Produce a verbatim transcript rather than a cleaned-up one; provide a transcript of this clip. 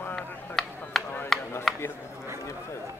Reszta gdzieś tam stała i Nasz pies nie przeżył.